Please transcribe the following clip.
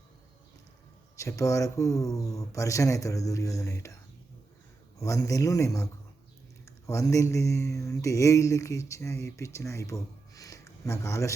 చెప్పే వరకు పరిశాన్ అవుతాడు దుర్యోధనుడు. ఇట 100 ఇళ్ళు ఉన్నాయి మాకు, 100 ఇళ్ళు ఉంటే ఏ ఇల్లుకి ఇచ్చినా ఇప్పించినా అయిపోవు, నాకు ఆలోచన.